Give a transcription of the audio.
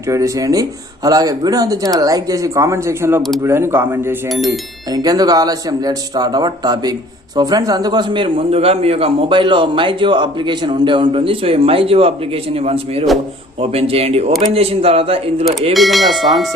Activate చేసేయండి. అలాగే video అంత చిన్న లైక్ చేసి కామెంట్ సెక్షన్లో గుడ్ వీడియోని కామెంట్ చేసేయండి. మరి ఇంకెందుకు ఆలస్యం, let's start our topic. So friends, అందుకోసం మీరు ముందుగా మీ యొక్క మొబైల్లో my Jio application ఉండే ఉంటుంది. సో ఈ my Jio application once మీరు ఓపెన్ చేయండి. ఓపెన్ చేసిన తర్వాత ఇందులో ఏ విధంగా సాంగ్స్